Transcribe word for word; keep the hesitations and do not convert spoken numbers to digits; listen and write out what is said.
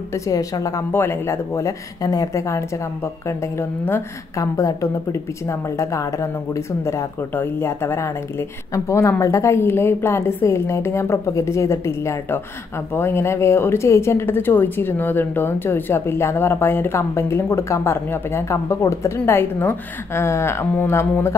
ഇട്ട് ശേഷമുള്ള കമ്പോ അല്ലെങ്കിൽ അതുപോലെ ഞാൻ നേരത്തെ കാണിച്ച കമ്പൊക്കെ ഉണ്ടെങ്കിൽ ഒന്ന് കമ്പ് നട്ടൊന്ന് പിടിപ്പിച്ച് നമ്മളുടെ ഗാർഡൻ ഒന്നും കൂടി സുന്ദരാക്കും കേട്ടോ, ഇല്ലാത്തവരാണെങ്കിൽ. അപ്പോൾ നമ്മളുടെ കയ്യിൽ ഈ പ്ലാന്റ് സെയിലിനായിട്ട് ഞാൻ പ്രൊപ്പഗേറ്റ് ചെയ്തിട്ടില്ല കേട്ടോ. അപ്പോൾ ഇങ്ങനെ വേ ഒരു ചേച്ചി എന്റെ അടുത്ത് ചോദിച്ചിരുന്നു അതുണ്ടോ എന്ന് ചോദിച്ചു. അപ്പോൾ ഇല്ലയെന്ന് പറഞ്ഞപ്പോൾ അതിനൊരു കമ്പെങ്കിലും കൊടുക്കാൻ പറഞ്ഞു. അപ്പോൾ ഞാൻ കമ്പ് കൊടുത്തിട്ടുണ്ടായിരുന്നു. മൂന്ന് മൂന്ന്.